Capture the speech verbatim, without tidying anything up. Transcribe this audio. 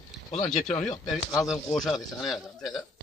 O zaman cep telefonu yok. Ben kaldığım koğuşa aradım. Sana aradım. Dedi.